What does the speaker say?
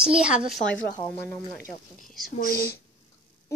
Actually have a fiver at home, and I'm not joking here. So. Mining.